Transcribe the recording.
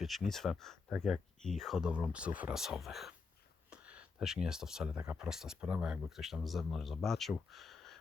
Siecznictwem, tak jak i hodowlą psów rasowych. Też nie jest to wcale taka prosta sprawa, jakby ktoś tam z zewnątrz zobaczył.